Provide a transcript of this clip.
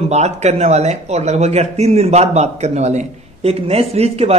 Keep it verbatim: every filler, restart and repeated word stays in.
बात करने वाले हैं और लगभग यार तीन दिन बाद बात करने वाले हैं एक नए सीरीज के बारे।